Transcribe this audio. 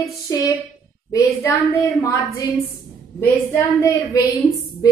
Shape, based on their margins, based on their veins,